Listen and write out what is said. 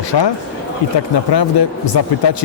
I tak naprawdę zapytacie.